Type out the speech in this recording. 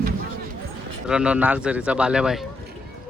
मित्रांनो, नागझरीचा बाल्याबाई.